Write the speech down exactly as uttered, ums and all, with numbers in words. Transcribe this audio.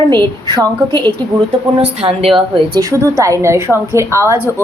ধর্মের শঙ্খকে একটি গুরুত্বপূর্ণ স্থান দেওয়া হয়েছে। শুধু তাই নয়, শঙ্খের আওয়াজও।